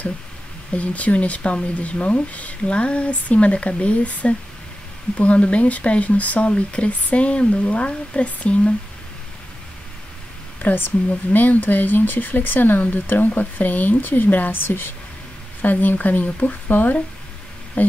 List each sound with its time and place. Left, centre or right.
0.7 s speech: left
10.6 s speech: left
14.5 s a woman's voice: left
15.6 s speech: left